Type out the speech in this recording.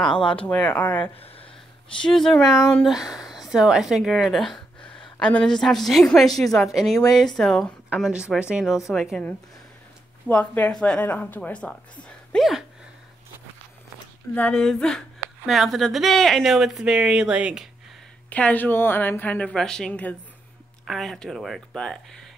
Not allowed to wear our shoes around, so I figured I'm gonna just have to take my shoes off anyway, so I'm gonna just wear sandals so I can walk barefoot and I don't have to wear socks. But yeah, that is my outfit of the day. I know it's very like casual and I'm kind of rushing because I have to go to work, but.